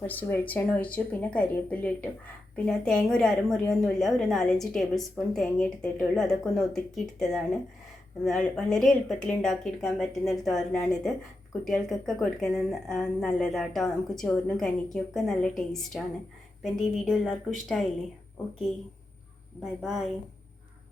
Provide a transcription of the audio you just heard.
കുറച്ച് വെളിച്ചെണ്ണ ഒഴിച്ചു. പിന്നെ കരിവേപ്പില ഇട്ടു. പിന്നെ തേങ്ങ ഒരു അരമുറിയൊന്നുമില്ല, ഒരു 4-5 ടേബിൾ സ്പൂൺ തേങ്ങ എടുത്തിട്ടുള്ളൂ. അതൊക്കെ ഒന്ന് ഒതുക്കിയെടുത്തതാണ്. വളരെ എളുപ്പത്തിൽ ഉണ്ടാക്കിയെടുക്കാൻ പറ്റുന്നൊരു തോരനാണിത്. കുട്ടികൾക്കൊക്കെ കൊടുക്കുന്നത് നല്ലതാട്ടോ. നമുക്ക് ചോറിനും കഞ്ഞിക്കൊക്കെ നല്ല ടേസ്റ്റാണ്. അപ്പം എന്റെ ഈ വീഡിയോ എല്ലാവർക്കും ഇഷ്ടമായില്ലേ? Okay, bye bye.